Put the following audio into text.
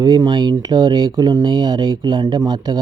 ఇవి మా ఇంట్లో రేకులు ఉన్నాయి. ఆ రేకులు అంటే మా అత్తగారు.